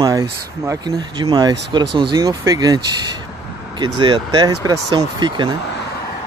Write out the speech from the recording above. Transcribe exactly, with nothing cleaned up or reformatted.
Mais, máquina demais, coraçãozinho ofegante. Quer dizer, até a respiração fica, né?